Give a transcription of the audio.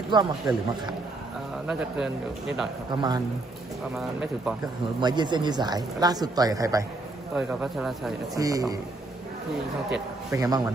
ว่ามาเกินหรือมาขาด น่าจะเกินอยู่นิดหน่อยครับ ประมาณ ประมาณไม่ถึงปอนด์ ก็เหมือนยืดเส้นยืดสาย ล่าสุดต่อยกับใครไป ต่อยกับวัชราชัย ที่ ที่ช่อง 7 เป็นไงบ้างวัน